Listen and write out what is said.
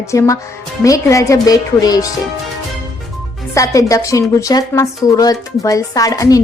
રાજ્યમાં મેઘરાજા બેઠું રહેશે. સાથે દક્ષિણ ગુજરાતમાં સુરત, વલસાડ અને